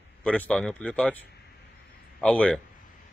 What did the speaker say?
Перестануть літати. Але